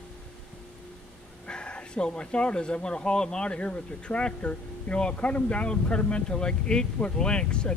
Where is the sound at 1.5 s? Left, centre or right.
Left.